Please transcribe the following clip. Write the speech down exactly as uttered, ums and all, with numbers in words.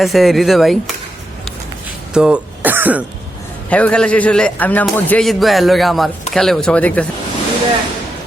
আছে হৃদয় ভাই। তো হ্যাঁ, খেলা শেষ হলে আমি নামবো, যে জিতবো হ্যাঁ লোক আমার খেলে সবাই দেখতেছে।